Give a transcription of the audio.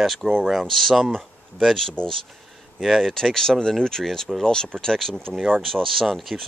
Grow around some vegetables. Yeah, it takes some of the nutrients, but it also protects them from the Arkansas sun, keeps